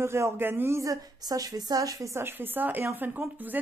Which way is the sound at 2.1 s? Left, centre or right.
Right.